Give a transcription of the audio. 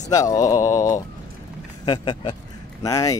Na, oo. Nice.